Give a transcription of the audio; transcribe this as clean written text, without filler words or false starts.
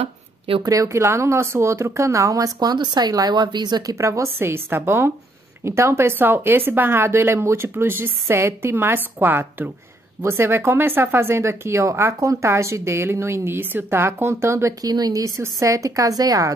Eu creio que lá no nosso outro canal, mas quando sair lá eu aviso aqui pra vocês, tá bom? Então, pessoal, esse barrado ele é múltiplos de 7 mais 4. Você vai começar fazendo aqui, ó, a contagem dele no início, tá? Contando aqui no início 7 caseados.